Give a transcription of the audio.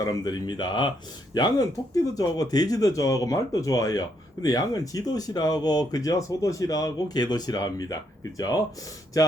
사람들입니다. 양은 토끼도 좋아하고 돼지도 좋아하고 말도 좋아해요. 근데 양은 쥐도 싫어하고, 그죠? 소도 싫어하고 개도 싫어합니다. 그죠? 자.